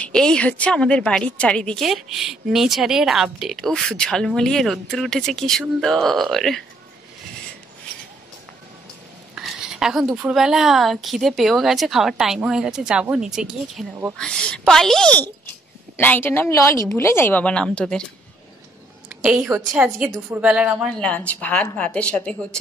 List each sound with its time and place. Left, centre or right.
0.1 s a woman's voice: centre
1.8 s a woman's voice: centre
3.5 s a woman's voice: centre
9.3 s a sound: centre
9.6 s a woman's voice: centre
14.1 s a woman's voice: centre
16.0 s a woman's voice: left
16.5 s a woman's voice: left
17.3 s a woman's voice: left
19.5 s a woman's voice: right
20.2 s speech: right
20.9 s a woman's voice: left